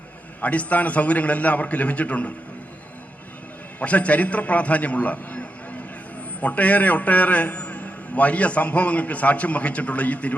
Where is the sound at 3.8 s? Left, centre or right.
Left.